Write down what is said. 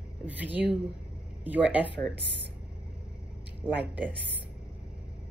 View your efforts like this.